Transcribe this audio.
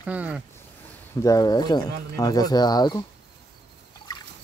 Ya ves que aunque sea algo.